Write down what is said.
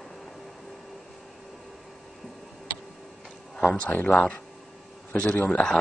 حمص حي الوعر، فجر يوم الأحد.